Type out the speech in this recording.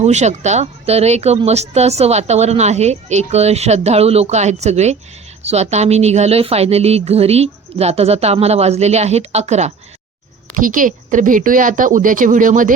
पाहू शकता, तर एक मस्त असं वातावरण आहे, एक श्रद्धाळू लोक आहेत सगळे. सो आता आम्ही निघालोय फायनली घरी. जाता जाता आम्हाला वाजलेले आहेत 11. ठीक आहे, तर भेटूया आता उद्याच्या व्हिडिओमध्ये.